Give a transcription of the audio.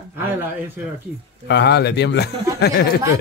Ah, ese de aquí. Ajá, le tiembla.